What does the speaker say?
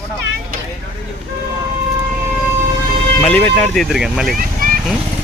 మళ్ళీ పెట్టినాడు తీద్దరు కానీ మళ్ళీ.